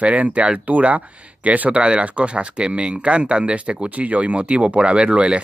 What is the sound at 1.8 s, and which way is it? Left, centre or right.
Speech, right.